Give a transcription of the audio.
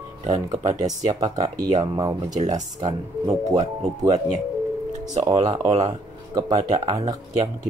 Dan kepada siapakah ia mau menjelaskan nubuat-nubuatnya? Seolah-olah kepada anak yang